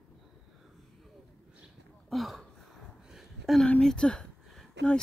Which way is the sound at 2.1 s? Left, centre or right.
Centre.